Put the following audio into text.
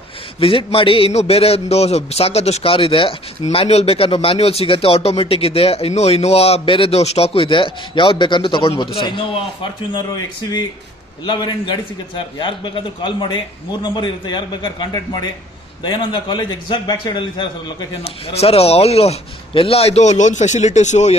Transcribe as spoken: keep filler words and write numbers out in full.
Visit ಮಾಡಿ. ಇನ್ನು ಬೇರೆ ಒಂದು ಸಾಕಷ್ಟು ಕಾರ್ ಇದೆ. ಮ್ಯಾನ್ಯುವಲ್ ಬೇಕಂದ್ರೆ ಮ್ಯಾನ್ಯುವಲ್ ಸಿಗುತ್ತೆ, ಆಟೋಮೆಟಿಕ್ ಇದೆ, ಇನ್ನು ಇನ್ನೋವಾ ಬೇರೆದು ಸ್ಟಾಕು ಇದೆ. ಯಾವ್ದು ಬೇಕಂದ್ರೆ ತಗೊಂಡ್ಬೋದು sir. Innova, Fortuner, X V ಎಲ್ಲ ವೇರಿಯಂಟ್ ಗಾಡಿ ಸಿಗುತ್ತೆ ಸರ್. ಯಾರಿಗೆ ಬೇಕಾದ್ರೂ ಕಾಲ್ ಮಾಡಿ. ಮೂರು ನಂಬರ್ ಇರುತ್ತೆ, ಯಾರಿಗೆ ಬೇಕಾದ್ರೂ ಕಾಂಟ್ಯಾಕ್ಟ್ ಮಾಡಿ. Dayananda college exact back side ಅಲ್ಲಿ sir sir location. Sir, all ಎಲ್ಲ ಇದು ಲೋನ್ ಫೆಸಿಲಿಟೀಸು.